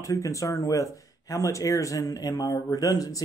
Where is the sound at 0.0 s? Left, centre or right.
Left.